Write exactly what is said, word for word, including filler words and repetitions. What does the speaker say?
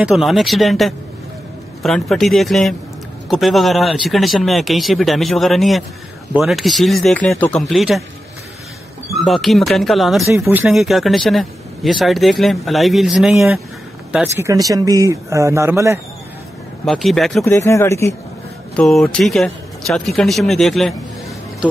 तो non accident है। Front पट्टी देख लें, कुपे वगैरह अच्छी कंडीशन में है, कहीं से भी डैमेज वगैरह नहीं है। बोनेट की सील्स देख लें तो कंप्लीट है। बाकी मैकेनिकल ऑनर से भी पूछ लेंगे क्या कंडीशन है। ये साइड देख लें, अलाई व्हील्स नहीं है, टायर्स की कंडीशन भी नॉर्मल है। बाकी बैक लुक देख लें गाड़ी की तो ठीक है, छत की कंडीशन भी देख लें। तो।